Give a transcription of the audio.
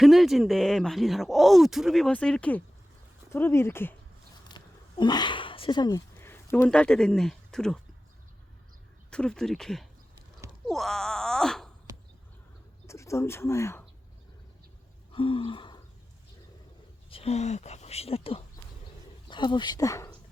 그늘진데 많이 자라고. 어우, 두릅이 벌써 이렇게, 두릅이 이렇게. 어마 세상에. 이건 딸 때 됐네. 두릅도 이렇게. 우와, 두릅도 엄청나요. 자, 가봅시다. 또 가봅시다.